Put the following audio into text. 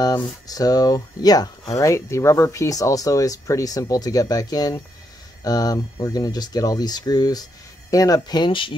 So yeah, alright, the rubber piece also is pretty simple to get back in. We're gonna just get all these screws. In a pinch,